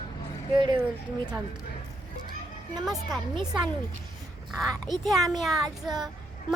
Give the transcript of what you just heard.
एवढे मी थांबतो. नमस्कार, मी सानवी. इथे आम्ही आज.